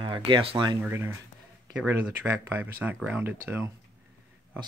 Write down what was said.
Gas line, we're going to get rid of the TracPipe. It's not grounded, so I'll